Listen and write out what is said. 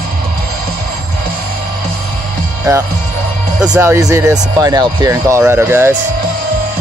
Yeah, this is how easy it is to find elk here in Colorado, guys.